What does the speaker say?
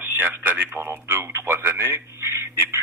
S'y installer pendant 2 ou 3 années, et puis